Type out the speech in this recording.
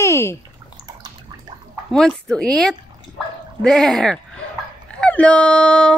Wants to eat? There. Hello.